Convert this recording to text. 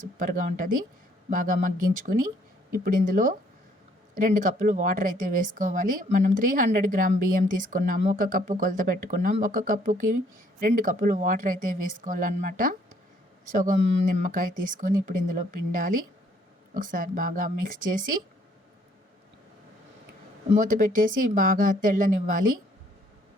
సూపర్గా ఉంటుంది. బాగా మగ్గించుకుని ఇప్పుడు ఇందులో 2 కప్పులు వాటర్ అయితే వేసుకోవాలి. మనం 300 గ్రామ్ బియ్యం తీసుకున్నాము, ఒక కప్పు కొలత పెట్టుకున్నాం. ఒక కప్పుకి 2 కప్పులు వాటర్ అయితే వేసుకోవాలన్నమాట. సగం నిమ్మకాయ తీసుకొని ఇప్పుడు ఇందులో పిండాలి. ఒకసారి బాగా మిక్స్ చేసి మూత పెట్టేసి బాగా తెల్లనివ్వాలి.